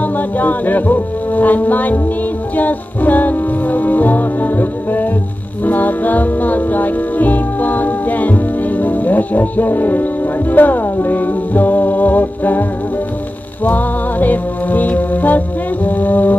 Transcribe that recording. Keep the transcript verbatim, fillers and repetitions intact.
Summer, darling, Careful. And my knees just turn to water. Look bad. Mother, must I keep on dancing? Yes, yes, yes, my darling daughter. What if he persists?